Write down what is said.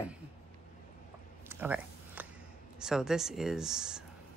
Okay, so this is